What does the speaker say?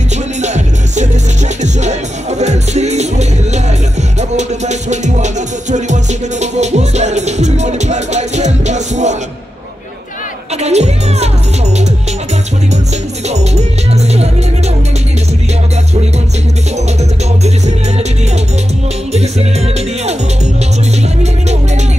29 seconds to check the time. Of MCs wait in line. About the mic 21. I got 21 seconds of a vocal style. 2 multiplied by 10 plus 1. I got 21 seconds to go. I got 21 seconds to go. 'Cause if you let me, let me know, let me in the studio. I got 21 seconds before I got to go. Did you see me on the video? Did you see me on the video? So if you let me, let me know, let me.